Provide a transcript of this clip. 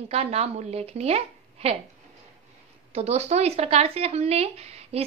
का नाम उल्लेखनीय है। तो दोस्तों, इस प्रकार से हमने इस